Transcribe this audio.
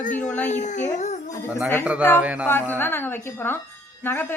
பீரோலாம் இருக்கு. அதுக்கு நகட்டுறதா வேணாமா? தான் நாங்கள் வைக்க போகிறோம். நகர்த்த.